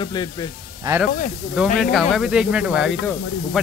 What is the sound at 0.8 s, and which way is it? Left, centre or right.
Speech, centre.